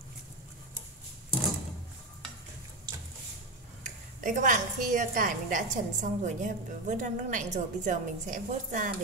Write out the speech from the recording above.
Đây các bạn, khi cải mình đã trần xong rồi nhé, vớt ra nước lạnh rồi, bây giờ mình sẽ vớt ra.